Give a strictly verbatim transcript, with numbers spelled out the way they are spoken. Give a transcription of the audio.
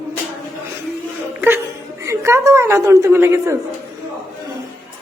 का का धुवायला तोंड तुम्ही लगेचच?